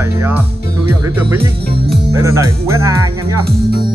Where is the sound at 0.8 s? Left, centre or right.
Centre.